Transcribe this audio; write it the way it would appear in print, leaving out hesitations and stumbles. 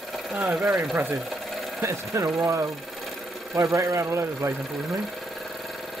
Oh, very impressive. It's been a while. Vibrate around all over the place, unfortunately.